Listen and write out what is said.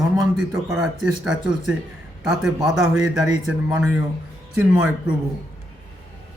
ধর্মান্তরিত করার চেষ্টা চলছে, তাতে বাধা হয়ে দাঁড়িয়েছেন মাননীয় চিন্ময় প্রভু।